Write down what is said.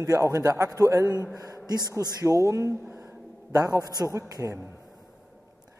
Wir auch in der aktuellen Diskussion darauf zurückkämen.